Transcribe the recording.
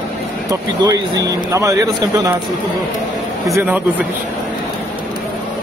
Top 2 na maioria dos campeonatos do Quinzenal dos Eixos.